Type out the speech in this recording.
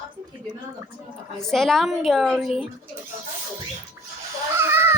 Selam girlie.